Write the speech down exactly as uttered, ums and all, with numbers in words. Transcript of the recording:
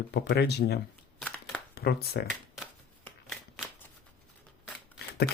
Попередження про це.